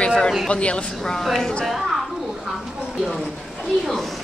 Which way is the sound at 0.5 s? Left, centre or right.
Left.